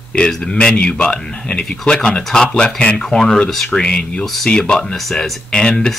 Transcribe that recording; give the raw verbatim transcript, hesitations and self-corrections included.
is the menu button. And if you click on the top left-hand corner of the screen, you'll see a button that says End.